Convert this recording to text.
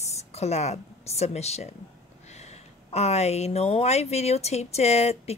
Collab submission. I know I videotaped it.